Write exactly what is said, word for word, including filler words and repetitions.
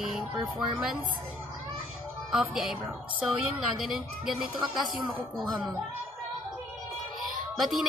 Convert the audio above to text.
Performance of the eyebrow. So, yun nga, ganun, ganito kataas yung makukuha mo. But,